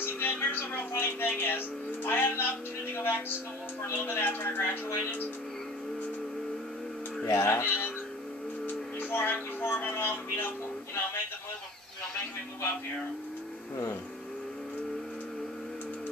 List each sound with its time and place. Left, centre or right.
0.0 s music: left
3.9 s speech: left
7.2 s speech: left
7.6 s speech: left